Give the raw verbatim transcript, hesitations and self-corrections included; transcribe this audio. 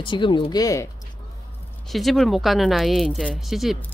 지금 요게 시집을 못 가는 아이, 이제 시집.